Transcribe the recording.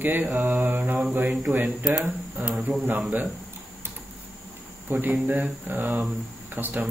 Okay, now I'm going to enter room number, put in the custom.